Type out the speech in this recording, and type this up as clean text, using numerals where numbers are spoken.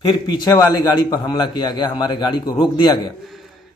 फिर पीछे वाली गाड़ी पर हमला किया गया, हमारे गाड़ी को रोक दिया गया।